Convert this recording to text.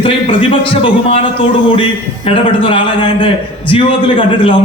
ഇത്രയും പ്രതിപക്ഷ ബഹുമാനത്തോടുകൂടി ഇടപെടുന്ന ഒരാളെ ഞാൻ എന്റെ ജീവിതത്തിൽ കണ്ടിട്ടില്ല.